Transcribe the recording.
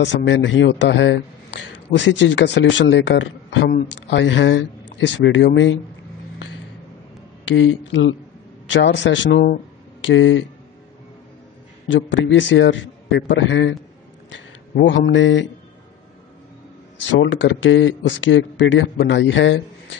समय नहीं होता है। उसी चीज़ का सलूशन लेकर हम आए हैं इस वीडियो में कि 4 सेशनों के जो previous year paper हैं वो हमने सोल्व करके उसकी एक पीडीएफ बनाई है।